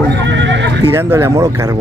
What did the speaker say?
Tirándole a Moro Carbón.